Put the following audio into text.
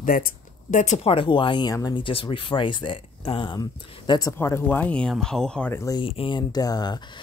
That's a part of who I am. Let me just rephrase that. That's a part of who I am wholeheartedly. And